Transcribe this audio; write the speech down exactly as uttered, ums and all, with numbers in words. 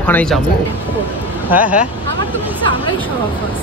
ওখানেই যাবো। হ্যাঁ হ্যাঁ, আমার তো মনে হচ্ছে আমরাই সব।